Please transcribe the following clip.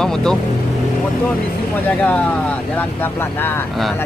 Motor? Motor mesti mau jaga jalan pelan-pelan lah. Jangan.